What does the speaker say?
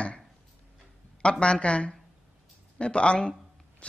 អត់បានការហើយព្រះអង្គ។